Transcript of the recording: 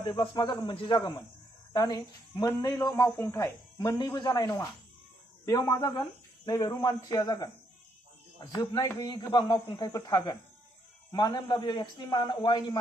देरब्लासो मा जागोन? मोनसे जागौमोन। दा नै मोननैल' मावफुंथाय, मोननैबो जानाय नङा। बेयाव मा जागोन? नैबे रमान थ्रिया जागोन। जोबनाय गैयै गोबां मावफुंथायफोर थागोन। मानो होनब्ला बेयाव एक्सनि मान वाइनि मान।